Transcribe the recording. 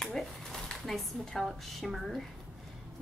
To it. Nice metallic shimmer.